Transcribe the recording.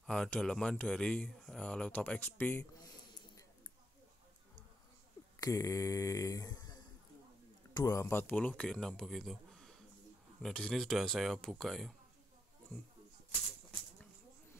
Dalaman dari laptop XP G240 G6 begitu. Nah, di sini sudah saya buka ya.